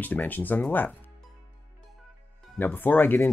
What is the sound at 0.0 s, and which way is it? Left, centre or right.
Speech, left.